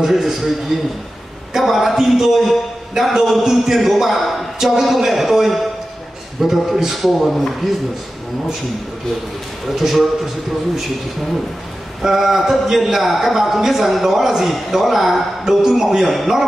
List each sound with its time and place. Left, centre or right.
0.0 s a man's voice: centre
9.7 s speech: centre
12.0 s a man's voice: centre